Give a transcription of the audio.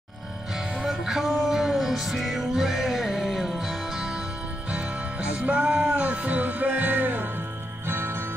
For a cold steel rail, a smile for a veil.